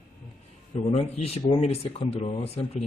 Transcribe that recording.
요거는 25ms로 샘플링.